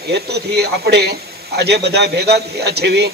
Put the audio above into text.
હેતુથી આપણે આજે બધા ભેગા થયા છીએ.